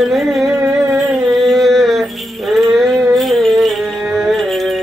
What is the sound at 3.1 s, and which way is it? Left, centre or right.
Music, centre.